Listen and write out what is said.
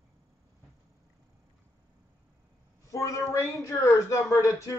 For the Rangers, number to